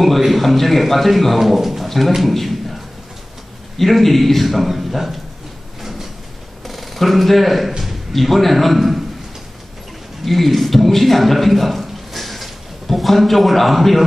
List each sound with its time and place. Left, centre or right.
0.0 s a man's voice: centre
1.9 s a sound: centre
3.7 s a man's voice: centre
5.8 s train: centre
6.6 s a man's voice: centre
10.2 s a man's voice: centre